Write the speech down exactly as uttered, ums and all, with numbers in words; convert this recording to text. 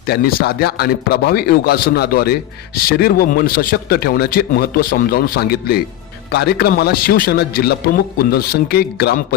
त्यांनी साध्या आणि प्रभावी योगासनाद्वारे शरीर व मन सशक्त ठेवण्याचे महत्त्व समजावून सांगितले. कार्यक्रमाला शिवसेना जिल्हाप्रमुख कुंदन संके, ग्राम.